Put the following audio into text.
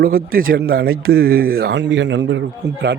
உலகத்தை சேர்ந்த அனைத்து ஆன்மீக நண்பர்களுக்கும்.